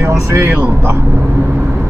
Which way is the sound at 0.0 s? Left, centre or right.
Right.